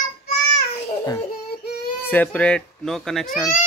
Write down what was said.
Separate, no connection.